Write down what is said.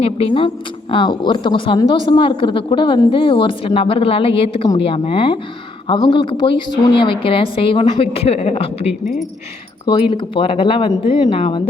எப்படின்னா, ஒருத்தவங்க சந்தோஷமாக இருக்கிறத கூட வந்து ஒரு சில நபர்களால் ஏற்றுக்க முடியாமல் அவங்களுக்கு போய் சூனியம் வைக்கிறேன், செய்வினை வைக்கிறேன் அப்படின்னு கோயிலுக்கு போகிறதெல்லாம் வந்து நான் வந்து.